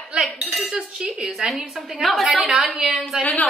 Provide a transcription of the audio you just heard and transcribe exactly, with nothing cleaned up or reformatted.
Like, this is just cheese. I need something else. No, I need onions. I need No, no.